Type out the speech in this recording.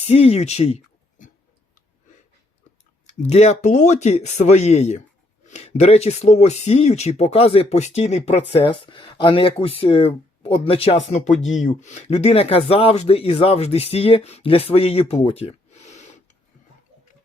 Сіючий для плоті своєї. До речі, слово "сіючий" показує постійний процес, а не якусь одночасну подію. Людина, яка завжди і завжди сіє для своєї плоті.